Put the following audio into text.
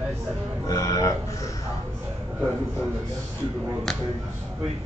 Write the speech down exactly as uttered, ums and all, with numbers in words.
Uh, I thought you playing that stupid World of Tanks.